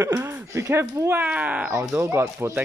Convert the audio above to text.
Be careful ah! Although got protect.